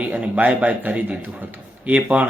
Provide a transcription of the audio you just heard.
અને bye bye કરી દીધું હતું. એ પણ.